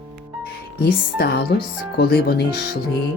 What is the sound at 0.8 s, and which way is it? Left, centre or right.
Speech, left.